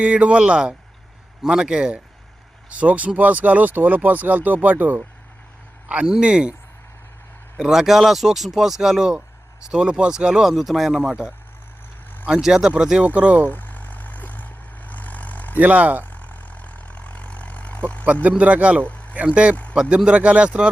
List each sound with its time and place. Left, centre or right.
0.0 s speech: centre
5.9 s speech: centre
7.6 s speech: centre
13.5 s vehicle: left
15.5 s speech: right
16.0 s vehicle: left
18.0 s speech: right
18.9 s vehicle: left
19.1 s speech: centre